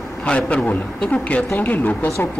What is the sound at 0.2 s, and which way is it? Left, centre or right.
A man's voice, centre.